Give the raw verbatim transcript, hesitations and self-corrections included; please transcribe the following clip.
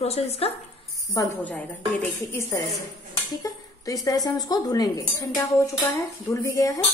Process इसका बंद हो जाएगा। ये देखिए इस तरह से, ठीक है। तो इस तरह से हम इसको धुलेंगे। ठंडा हो चुका है, धुल भी गया है।